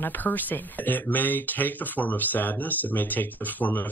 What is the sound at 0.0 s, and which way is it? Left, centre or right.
Speech, left.